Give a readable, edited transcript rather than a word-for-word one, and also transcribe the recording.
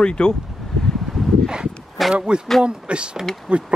Three door. With